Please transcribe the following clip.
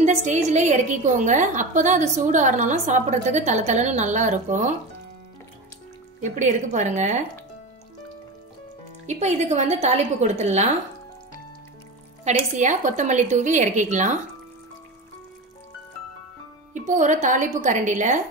இந்த ஸ்டேஜ்ல இறக்கிக்கோங்க. அப்போதான் அது சூடு ஆறினாலும் சாப்பிட்றதுக்கு தலை தலைன்னு நல்லா இருக்கும். எப்படி இருக்கு பாருங்க. இப்போ இதுக்கு வந்து தாளிப்பு கொடுத்துடலாம். கடைசியா கொத்தமல்லி தூவி இறக்கிக்கலாம். இப்போ ஒரு தாளிப்பு கரண்டியில